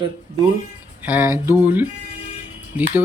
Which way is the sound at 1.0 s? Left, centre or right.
Centre.